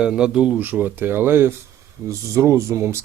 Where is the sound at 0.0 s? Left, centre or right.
Centre.